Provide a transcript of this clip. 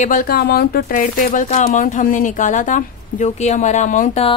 Payable का amount, तो trade payable का अमाउंट हमने निकाला था, जो कि हमारा अमाउंट था।